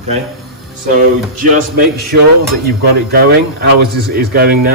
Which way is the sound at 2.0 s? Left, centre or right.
Right.